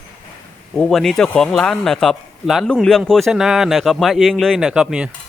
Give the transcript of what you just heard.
โอ้วันนี้เจ้าของร้านนะครับร้านรุ่งเรืองโภชนานะครับ มาเองเลยนะครับเนี่ย